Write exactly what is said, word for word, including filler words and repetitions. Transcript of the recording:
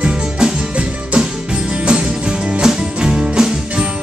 (no speech)